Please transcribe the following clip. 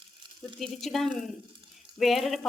ഇത് തിരിച്ചിടാൻ വേറൊരു.